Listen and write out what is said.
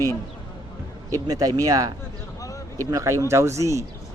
Ibn Taymiyyah, Ibn Qayyim Jawzi.